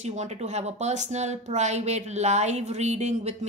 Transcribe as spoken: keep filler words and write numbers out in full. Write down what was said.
You wanted to have a personal, private, live reading with me.